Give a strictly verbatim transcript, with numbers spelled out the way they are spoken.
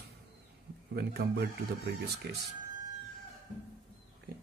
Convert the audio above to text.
when compared to the previous case. Okay.